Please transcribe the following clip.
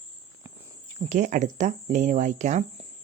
Okay, അടുത്ത line വായിക്കാം.